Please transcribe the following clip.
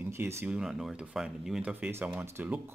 In case you do not know where to find the new interface, I want you to look